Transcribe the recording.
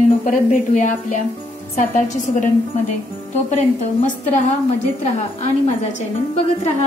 परत भेटूया आपल्या सातारची सुगरणमध्ये. तोपर्यंत मस्त रहा, मजेत रहा आणि माझा चॅनल बघत रहा.